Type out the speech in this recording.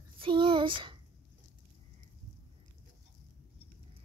Thing is,